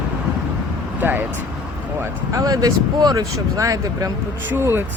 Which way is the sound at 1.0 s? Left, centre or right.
Right.